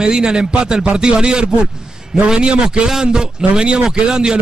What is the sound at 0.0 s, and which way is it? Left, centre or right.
A man's voice, right.